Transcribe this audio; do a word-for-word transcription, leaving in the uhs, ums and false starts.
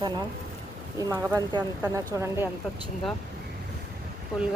ఈ మగబంతి అంతా చూడండి ఎంత వచ్చిందో ఫుల్గా.